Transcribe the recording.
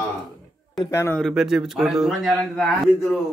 Fan repair చేయించుకోవద్దు.